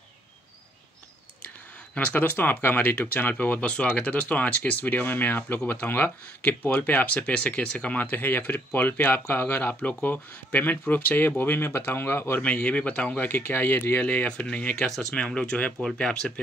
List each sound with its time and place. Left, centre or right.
2.1 s speech: left
7.3 s speech: centre; by 12.4 s left
12.4 s speech: left
14.0 s speech: left; by 16.3 s centre